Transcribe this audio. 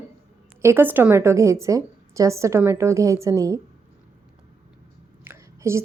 एकच टोमॅटो घ्यायचे, जास्त टोमॅटो घ्यायचं नाही. ह्याची.